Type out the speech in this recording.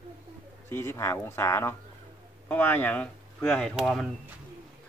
45 องศาเนาะ เพราะว่าหยัง เพื่อให้ท่อมัน